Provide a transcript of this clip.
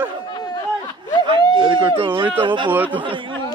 Ele cortou um e tomou pro outro.